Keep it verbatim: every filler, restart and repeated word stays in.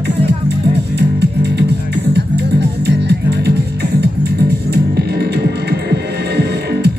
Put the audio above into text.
(no speech)